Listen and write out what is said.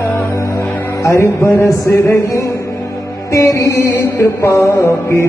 अरे बरस रही तेरी कृपा की।